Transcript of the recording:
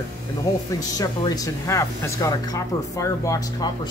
And the whole thing separates in half. It's got a copper firebox, copper